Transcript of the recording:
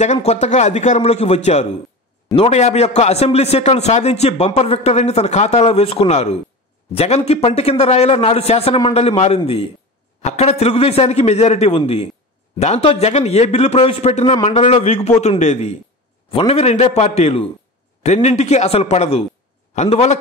జగన్ కొత్తగా అధికారంలోకి వచ్చారు. 151 అసెంబ్లీ సీట్లను సాధించి బంపర్ విక్టరీని తన ఖాతాలో వేసుకున్నారు. జగన్కి పంటి కింద రాయలా నాడు శాసన మండలి మారింది. అక్కడ తెలుగుదేశానికి మెజారిటీ ఉంది. దాంతో జగన్ ఏ బిల్లు ప్రవేశపెట్టినా మండలిలో వీగిపోతుండేది. ఉన్నవి రెండే పార్టీలు, రెండింటికి అసలు పడదు. అందువల్ల